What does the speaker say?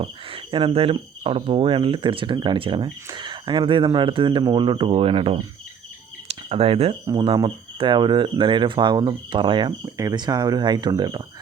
ഞാൻ എന്തായാലും അവിടെ പോവുകയാണെങ്കിൽ തീർച്ചയായിട്ടും കാണിച്ചു തരാമേ. അങ്ങനെ നമ്മൾ അടുത്തതിന്റെ മുകളിലോട്ട് പോവുകയാണ് കേട്ടോ. അതായത് മൂന്നാമത്തെ ആ ഒരു നിലയുടെ ഭാഗമെന്ന് പറയാം. ഏകദേശം ആ ഒരു ഹൈറ്റ് ഉണ്ട് കേട്ടോ.